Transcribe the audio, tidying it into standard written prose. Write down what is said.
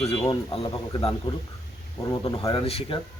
জীবন আল্লাহ পাক ওকে দান করুক, ওর মতন হয়রানির শিকার।